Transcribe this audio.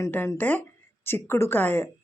ఏంటంటే చిక్కుడుకాయ.